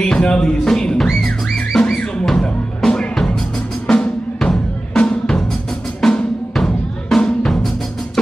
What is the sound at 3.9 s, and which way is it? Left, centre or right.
Drum, centre.